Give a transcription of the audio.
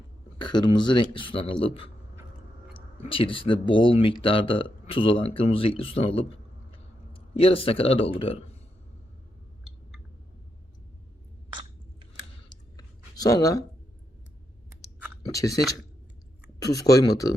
Kırmızı renkli sudan alıp içerisinde bol miktarda tuz olan kırmızı renkli sudan alıp yarısına kadar dolduruyorum. Sonra içerisine hiç tuz koymadığım